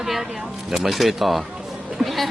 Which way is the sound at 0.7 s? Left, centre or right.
Centre.